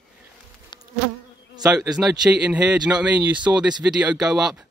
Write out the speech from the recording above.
So there's no cheating here, do you know what I mean? You saw this video go up.